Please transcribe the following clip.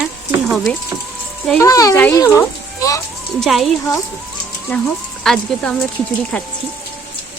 কি হবে। যাই হোক, যাই হোক না হোক, আজকে তো আমরা খিচুড়ি খাচ্ছি।